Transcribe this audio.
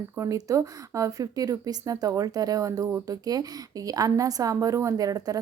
ಅಂಟ್ಕೊಂಡಿತ್ತು. 50 ರುಪೀಸ್ನ ತೊಗೊಳ್ತಾರೆ ಒಂದು ಊಟಕ್ಕೆ. ಈ ಅನ್ನ ಸಾಂಬಾರು ಒಂದೆರಡು ಥರ.